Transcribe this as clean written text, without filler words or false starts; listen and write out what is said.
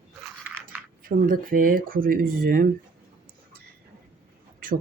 Fındık ve kuru üzüm. Çok.